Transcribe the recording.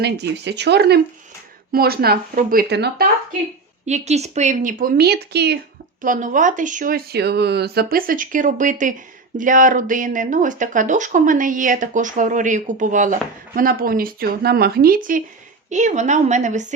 Не дівся чорним. Можна робити нотатки, якісь певні помітки, планувати щось, записочки робити для родини. Ну, ось така дошка у мене є, також в Аврорі купувала. Вона повністю на магніті, і вона у мене висить.